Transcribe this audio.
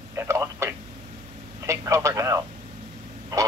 And Osprey. Take cover now.